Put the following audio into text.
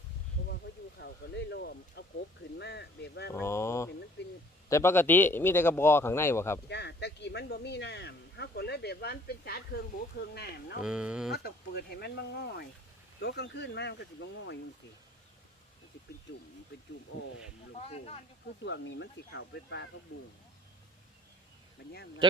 เพราะว่าพายุเข้าก็เลยล้อมเอากบขึ้นมาแบบว่ามัน อ๋อ กบนี่มันเป็น แต่ปกติมีแต่กระบอกข้างในบ่ครับ จ้า ตะกี้มันบ่มีน้ำ เฮาก็เลยแบบว่ามันเป็นสาเครื่องบกเครื่องน้ำเนาะ เฮาต้องเปิดให้มันมาง่อย ตกกลางคืนมามันก็สิมาง่อยอยู่จั่งซี้ มันสิเป็นจุ่ม เป็นจุ่มอ้อมลงโพง คือช่วงนี้มันสิเข้าไปป่าผักบุ้ง บัดยาม